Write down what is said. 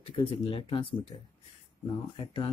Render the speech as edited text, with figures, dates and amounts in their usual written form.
Electrical signal at transmitter. Now at